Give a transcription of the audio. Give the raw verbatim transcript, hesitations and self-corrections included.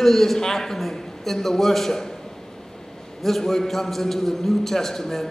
Is happening in the worship. This word comes into the New Testament.